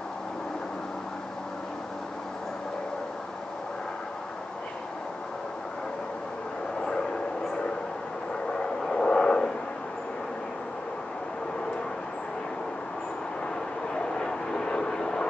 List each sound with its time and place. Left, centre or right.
8.5 s vehicle: centre
13.9 s vehicle: centre